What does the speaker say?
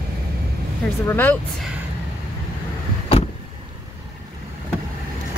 Here's the remote.